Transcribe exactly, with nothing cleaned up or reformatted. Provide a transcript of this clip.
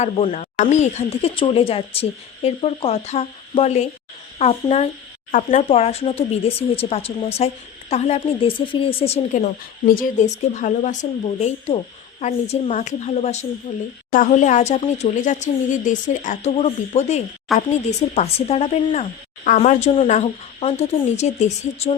পারবো না, আমি এখান থেকে চলে যাচ্ছি। এরপর কথা বলে, আপনার আপনার পড়াশোনা তো বিদেশে হয়েছে পাচক মশাই, তাহলে আপনি দেশে ফিরে এসেছেন কেন? নিজের দেশকে ভালোবাসেন বলেই তো, আর নিজের মাকে ভালোবাসেন বলে। তাহলে আজ আপনি চলে যাচ্ছেন নিজের দেশের এত বড় বিপদে, আপনি দেশের পাশে দাঁড়াবেন না? আমার জন্য না হোক, অন্তত নিজের দেশের জন্য।